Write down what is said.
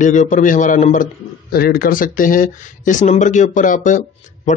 के ऊपर भी हमारा नंबर रीड कर सकते हैं। इस नंबर के ऊपर आप।